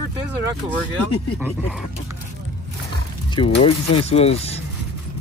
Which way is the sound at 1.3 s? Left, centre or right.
Centre.